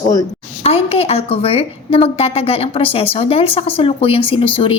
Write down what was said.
Old. Ayon kay Alcover na magtatagal ang proseso dahil sa kasalukuyang sinusuri.